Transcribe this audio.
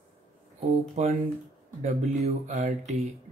OpenWRT.